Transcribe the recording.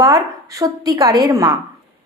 সত্যিকারের মা।